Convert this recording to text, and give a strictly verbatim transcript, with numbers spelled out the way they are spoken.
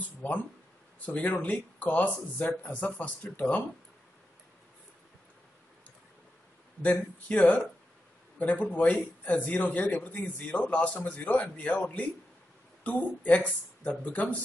one. So we get only cos z as a first term. Then here, when I put y as zero here, everything is zero, last term is zero, and we have only two x that becomes